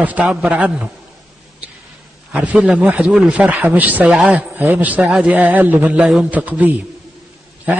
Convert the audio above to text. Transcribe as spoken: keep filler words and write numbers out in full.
تعبر عنه. عارفين لما واحد يقول الفرحة مش سيعاه، هي مش سيعاه، دي أقل من لا ينطق به.